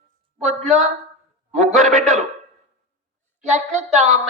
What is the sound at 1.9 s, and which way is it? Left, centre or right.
Speech, right.